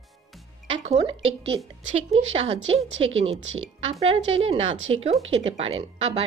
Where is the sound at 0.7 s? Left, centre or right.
Right.